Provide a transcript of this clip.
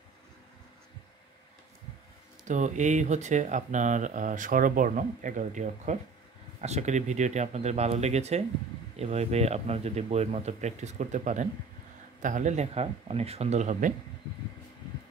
তো এই হচ্ছে আপনার স্বরবর্ণ 11টি অক্ষর। আশা করি ভিডিওটি আপনাদের ভালো লেগেছে। এভাবে আপনারা যদি বইয়ের মতো প্র্যাকটিস করতে পারেন তাহলে লেখা অনেক সুন্দর হবে।